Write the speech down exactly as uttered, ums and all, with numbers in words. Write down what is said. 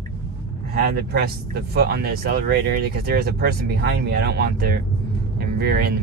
I had to press the foot on the accelerator because there is a person behind me. I don't want their and rear end.